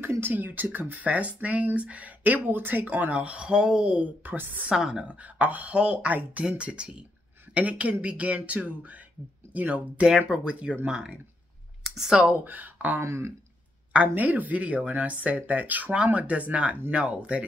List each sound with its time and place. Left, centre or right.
0.0 s a sound: right
0.3 s speech: right
3.2 s speech: right
4.2 s speech: right
4.6 s a woman's voice: centre
5.0 s speech: right
10.0 s speech: centre
12.1 s a woman's voice: centre
12.4 s speech: right
13.0 s speech: right
14.0 s speech: right